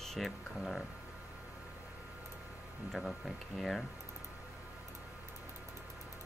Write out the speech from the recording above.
Shape color, double click here.